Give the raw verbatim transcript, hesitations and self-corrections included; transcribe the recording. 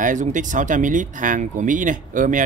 Đấy, dung tích sáu trăm mi li lít, hàng của Mỹ này.